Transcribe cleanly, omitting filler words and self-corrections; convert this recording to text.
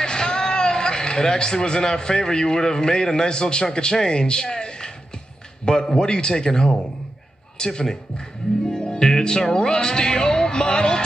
It actually was in our favor. You would have made a nice little chunk of change. Yes. But what are you taking home? Tiffany. It's a rusty old Model